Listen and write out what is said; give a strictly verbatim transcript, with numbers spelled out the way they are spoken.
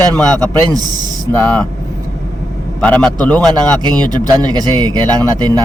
Yan mga ka-friends na para matulungan ang aking YouTube channel kasi kailangan natin na.